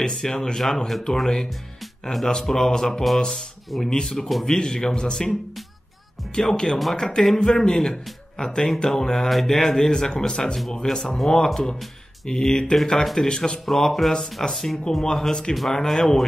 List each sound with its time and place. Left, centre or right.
0.0 s speech: centre
6.3 s speech: centre